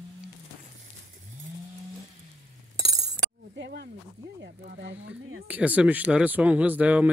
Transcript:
Bu devamlı gidiyor ya. Kesim işleri son hız devam.